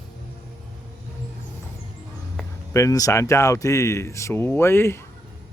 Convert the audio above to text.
เป็นศาลเจ้าที่สวย